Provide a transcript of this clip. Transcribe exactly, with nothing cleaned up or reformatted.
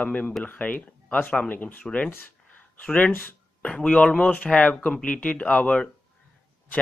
Bil khair. Assalamu alaikum students. Students, we almost have completed our